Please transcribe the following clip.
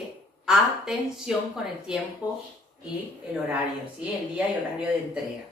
Atención con el tiempo y el horario, ¿sí? El día y horario de entrega.